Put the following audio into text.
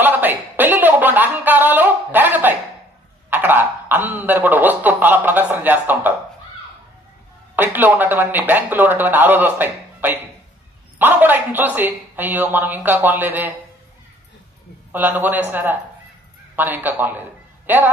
తొలగతాయి. పెళ్లిలోకి పోండి, అహంకారాలు పెరుగుతాయి. అక్కడ అందరు కూడా వస్తు ఫల ప్రదర్శన చేస్తూ ఉంటారు. పెట్టులో ఉన్నటువంటి, బ్యాంకులో ఉన్నటువంటి ఆ రోజు వస్తాయి పైకి. మనం కూడా వీటిని చూసి అయ్యో మనం ఇంకా కొనలేదే, వాళ్ళు అనుకునేసినారా, మనం ఇంకా కొనలేదు, ఏరా.